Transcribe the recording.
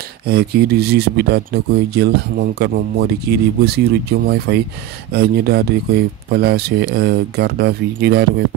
Kii di juge bi daal dina koy jël, moom kat moom moo di kii di Bassirou Diomaye Faye, ñu daal di koy placé garde à vue, ñu daal di koy.